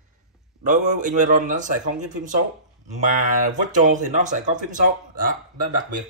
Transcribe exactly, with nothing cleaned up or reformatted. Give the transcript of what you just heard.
Đối với Inspiron nó sẽ không có phím số, mà Virtual thì nó sẽ có phím số đó, đó đặc biệt.